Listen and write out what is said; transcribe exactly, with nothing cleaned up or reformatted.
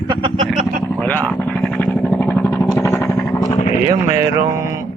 Wala. Ayun, merong.